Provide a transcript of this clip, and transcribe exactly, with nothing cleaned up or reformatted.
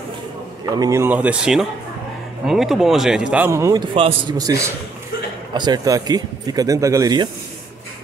Que é o menino nordestino. Muito bom, gente, tá? Muito fácil de vocês acertar aqui. Fica dentro da galeria.